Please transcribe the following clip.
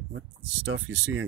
What stuff you see in